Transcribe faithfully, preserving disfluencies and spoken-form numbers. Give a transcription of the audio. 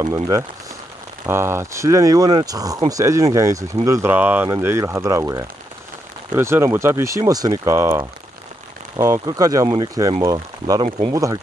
없는데, 아, 칠 년 이후에는 조금 세지는 경향이 있어 힘들더라는 얘기를 하더라고요. 그래서 저는 어차피 심었으니까 어, 끝까지 한번 이렇게 뭐 나름 공부도 할.